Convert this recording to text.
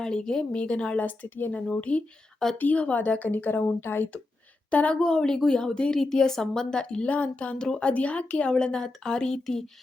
ಮೇಘನಾಳ ಸ್ಥಿತಿಯನ್ನು ನೋಡಿ ಅತೀವವಾದ ಕನಿಕರ ಉಂಟಾಯಿತು. ತನಗೂ ಅವಳಿಗೂ ಯಾವುದೇ ರೀತಿಯ ಸಂಬಂಧ ಇಲ್ಲ ಅಂತ ಅಂದರೂ ಅದ್ಯಾಕೆ ಅವಳನ್ನು ಆ ರೀತಿ.